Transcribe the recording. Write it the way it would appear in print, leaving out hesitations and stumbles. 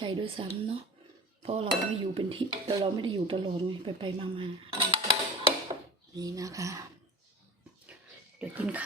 ใจด้วยซ้ำเนาะเพราะเราไม่อยู่เป็นที่แต่เราไม่ได้อยู่ตลอดไงไปไปมามา นี่นะคะ เดี๋ยวกินข้าว